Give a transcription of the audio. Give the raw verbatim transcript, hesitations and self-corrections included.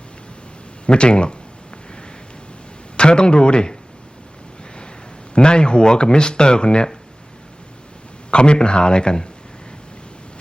ไม่จริงหรอก เธอต้องรู้ดิ นายหัวกับมิสเตอร์คนเนี้ยเขามีปัญหาอะไรกัน